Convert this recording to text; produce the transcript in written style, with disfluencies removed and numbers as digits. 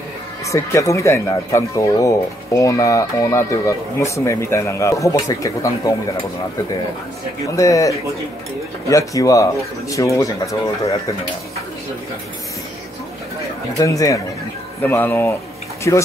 接客みたいな担当をオーナーというか娘みたいなのがほぼ接客担当みたいなことになってて、ほんで焼きは中国人がずっとやってんのや。全然やねん。でも広